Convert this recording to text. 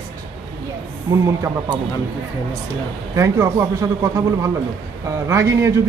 মুনমুনকে আমরা পাবো। আমি কি ফেমাস ছিলাম? Thank you আপু, আপনার সাথে কথা বলে ভালো লাগলো। রাগী নিয়ে যদি।